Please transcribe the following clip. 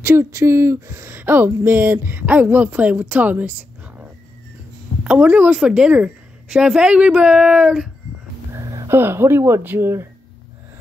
Choo choo. Oh man, I love playing with Thomas. I wonder what's for dinner. Chef Angry Bird! What do you want, Junior?